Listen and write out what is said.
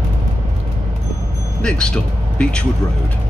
Next stop, Beechwood Road.